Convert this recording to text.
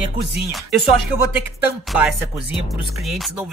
Cozinha. Eu só acho que eu vou ter que tampar essa cozinha pros clientes não